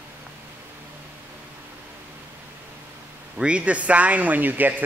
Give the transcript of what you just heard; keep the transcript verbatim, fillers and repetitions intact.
Read the sign when you get to